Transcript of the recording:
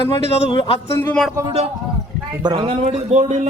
ಅಂಗನವಾಡಿದ ಅದು ಹತ್ತಂದ್ B ಮಾಡ್ಕೊಬಿಡು. Anganwadi board ಇಲ್ಲ.